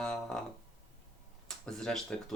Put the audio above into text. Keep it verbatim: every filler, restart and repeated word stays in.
A z reszty,